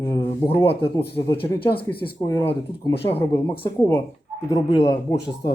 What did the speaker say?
Бугрувати відноситься до Черничанської сільської ради, тут Комишах робила. Максакова підробила більше 100.